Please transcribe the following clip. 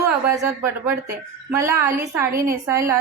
आवाजात बडबडते, मला आली साडी नेसायला.